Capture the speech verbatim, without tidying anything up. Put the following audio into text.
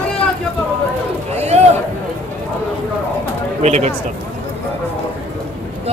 Really good stuff.